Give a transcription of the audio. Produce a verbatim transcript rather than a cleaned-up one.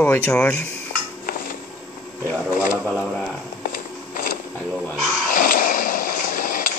Voy, chaval. Le va a robar la palabra a Global.